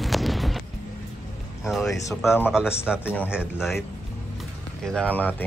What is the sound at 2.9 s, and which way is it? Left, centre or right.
Speech, centre.